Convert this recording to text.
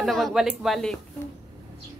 Na magbalik-balik.